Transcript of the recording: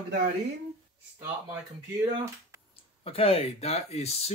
Plug that in, start my computer. Okay, that is